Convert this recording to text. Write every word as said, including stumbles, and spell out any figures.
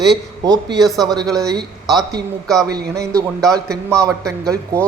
ஓ. B. S. அவர்களை அதிமுகவில் இணைந்து கொண்டால் தென் மாவட்டங்கள்.